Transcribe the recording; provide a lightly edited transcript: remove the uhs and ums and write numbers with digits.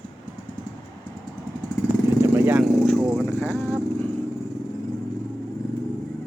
เดี๋ยวจะมาย่างหมูโชว์กันนะครับ